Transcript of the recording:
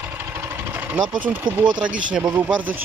Na początku było tragicznie, bo był bardzo